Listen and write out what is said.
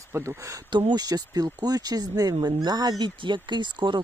Господу, тому що, спілкуючись з ними, навіть якийсь